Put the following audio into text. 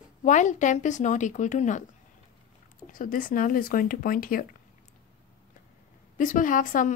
While temp is not equal to null. So this null is going to point here. This will have some